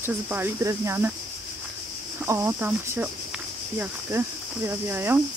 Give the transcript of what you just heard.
Z Bali drewniane. O, tam się jachty pojawiają.